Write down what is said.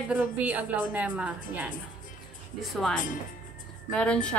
Ruby Aglaonema. Yan. This one. Meron siya.